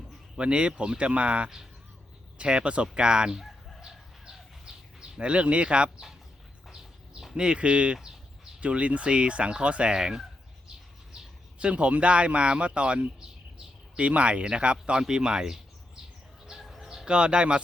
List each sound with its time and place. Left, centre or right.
0.3 s speech: right
3.8 s bird: centre
7.3 s speech: centre
11.6 s speech: right
16.5 s chicken: centre
17.1 s speech: centre